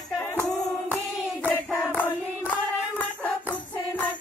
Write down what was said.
कहूंगी। जेठा बोली मारे मत पूछे ना।